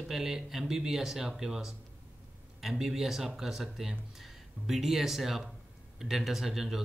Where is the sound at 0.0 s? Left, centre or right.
Centre.